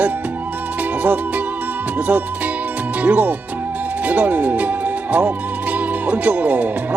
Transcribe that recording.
넷, 다섯, 여섯, 일곱, 여덟, 아홉. 오른쪽으로. 하나.